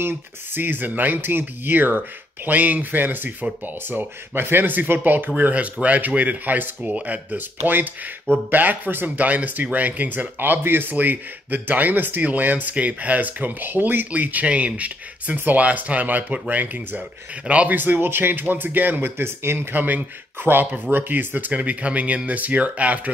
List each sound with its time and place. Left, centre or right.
0.0 s speech: right
5.3 s speech: right
17.7 s speech: right
19.7 s speech: right
20.4 s speech: right